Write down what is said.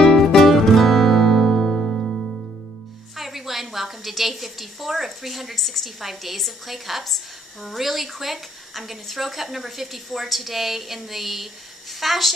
Hi everyone, welcome to day 54 of 365 Days of Clay Cups. Really quick, I'm going to throw cup number 54 today in the fashion